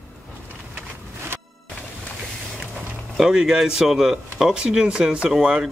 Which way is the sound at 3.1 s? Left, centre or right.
Centre.